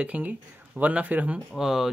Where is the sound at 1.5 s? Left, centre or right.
Centre.